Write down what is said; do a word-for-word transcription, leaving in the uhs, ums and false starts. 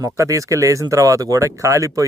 మొక్క తీసుకెళ్లి వేసిన తర్వాత కూడా కాలిపోయి.